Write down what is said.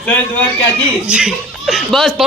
જય દ્વારકાધીશ. બસ.